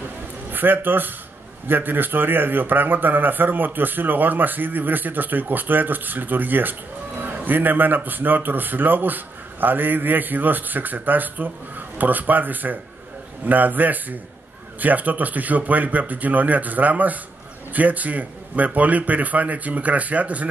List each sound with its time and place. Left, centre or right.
0.5 s a man's voice: right